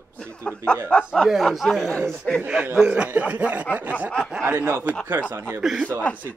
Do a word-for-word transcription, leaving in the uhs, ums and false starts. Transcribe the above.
See through the B S. Yes, yes. You know what I'm saying? It's, I didn't know if we could curse on here, but it's so I could see.